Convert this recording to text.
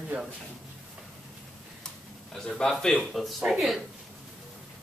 How's everybody feel? Pretty good.